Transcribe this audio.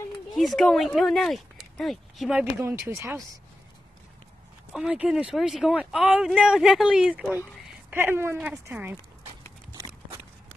He's going. No, Nellie. Nellie, he might be going to his house. Oh my goodness, where is he going? Oh no, Nellie, he's going. Pet him one last time.